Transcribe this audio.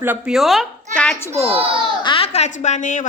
લપલપિયો કાચબો. આ કાચબાને.